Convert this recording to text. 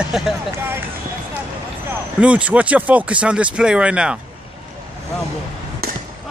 Luch, what's your focus on this play right now? Ground ball.